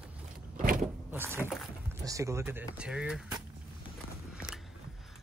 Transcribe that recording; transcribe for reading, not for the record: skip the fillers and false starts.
Let's take a look at the interior.